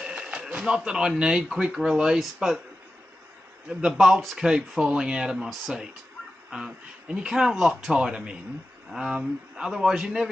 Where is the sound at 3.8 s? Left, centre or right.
Centre.